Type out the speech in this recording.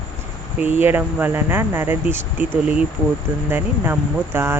వేయడం వలన నరదిష్టి తొలగిపోతుందని నమ్ముతారు.